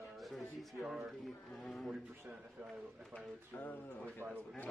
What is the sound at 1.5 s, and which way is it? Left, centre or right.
Speech, centre.